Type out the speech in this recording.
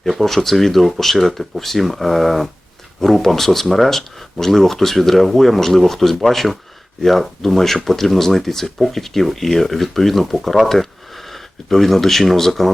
Я прошу це відео поширити по всім групам соцмереж. Можливо, хтось відреагує, можливо, хтось бачив. Я думаю, що потрібно знайти цих покидьків і відповідно покарати відповідно до чинного законодавства.